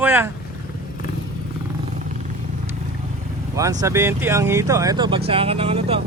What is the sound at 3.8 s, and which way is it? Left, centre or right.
Speech, centre.